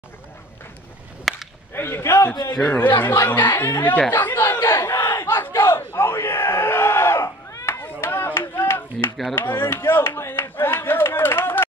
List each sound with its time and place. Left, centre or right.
1.3 s whip: centre
1.7 s speech: left
4.1 s battle cry: left
7.8 s a sound: left
9.3 s clapping: left